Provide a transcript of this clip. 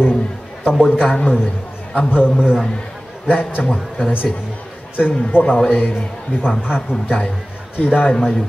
งตำบลกลางหมื่นอำเภอเมือง และจังหวัดกาฬสินธุ์ซึ่งพวกเราเองมีความภาคภูมิใจที่ได้มาอยู่